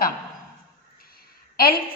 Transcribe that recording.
Come. L.